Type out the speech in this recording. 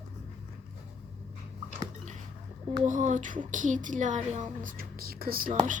Oha, çok iyiydiler yalnız. Çok iyi kızlar.